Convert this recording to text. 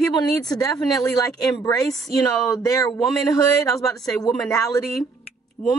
People need to definitely like embrace, you know, their womanhood. I was about to say womanality.